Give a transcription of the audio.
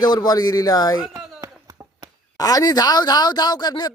जवळ बॉल गेलेला आहे आणि धाव धाव धाव करण्यात.